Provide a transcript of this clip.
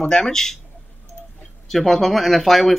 Damage to your opponent's Pokemon, and then Fire Wing.